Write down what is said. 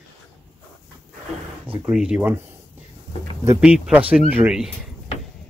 The greedy one. The B plus injury.